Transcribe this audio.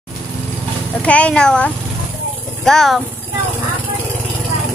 Okay, Noah. Let's go.